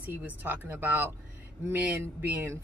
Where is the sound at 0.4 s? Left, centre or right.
Right.